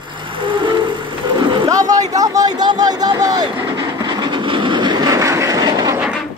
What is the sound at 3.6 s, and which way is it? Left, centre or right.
Train, right.